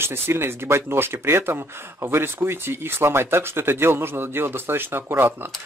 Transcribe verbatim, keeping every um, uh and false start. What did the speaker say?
Сильно изгибать ножки, при этом вы рискуете их сломать, так что это дело нужно делать достаточно аккуратно.